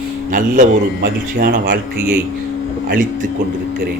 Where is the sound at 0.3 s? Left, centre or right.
Right.